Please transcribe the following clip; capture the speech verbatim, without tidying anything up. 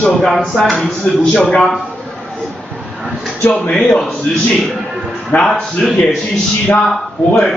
锈钢，三零四不锈钢就没有磁性，拿磁铁去吸它不会。